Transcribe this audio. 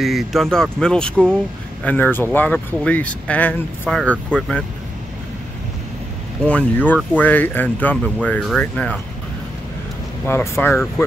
The Dundalk Middle School, and there's a lot of police and fire equipment on York Way and Dunman Way right now. A lot of fire equipment.